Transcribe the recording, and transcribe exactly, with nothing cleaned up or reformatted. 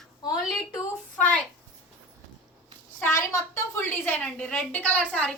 Only two five. Sari మొత్తం full design అండి. Red colour sari.